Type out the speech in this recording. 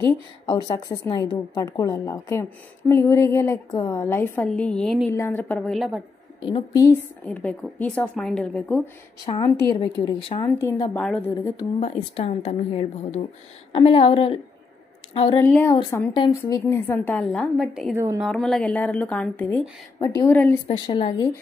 ಅವ್ರ ಸಕ್ಸಸ್ನ ಇದು ಪಡ್ಕೊಳ್ಳಲ್ಲ. ಓಕೆ, ಆಮೇಲೆ ಇವರಿಗೆ ಲೈಕ್ ಲೈಫಲ್ಲಿ ಏನಿಲ್ಲ ಅಂದರೆ ಪರವಾಗಿಲ್ಲ, ಬಟ್ ಏನು ಪೀಸ್ ಇರಬೇಕು, piece of mind ಇರಬೇಕು, ಶಾಂತಿ ಇರಬೇಕು. ಇವರಿಗೆ ಶಾಂತಿಯಿಂದ ಬಾಳೋದು ಇವರಿಗೆ ತುಂಬ ಇಷ್ಟ ಅಂತಲೂ ಹೇಳಬಹುದು. ಆಮೇಲೆ ಅವರಲ್ಲೇ ಅವ್ರು ಸಮ್ಟೈಮ್ಸ್ ವೀಕ್ನೆಸ್ ಅಂತ ಅಲ್ಲ, ಬಟ್ ಇದು ನಾರ್ಮಲಾಗಿ ಎಲ್ಲರಲ್ಲೂ ಕಾಣ್ತೀವಿ, ಬಟ್ ಇವರಲ್ಲಿ ಸ್ಪೆಷಲಾಗಿ.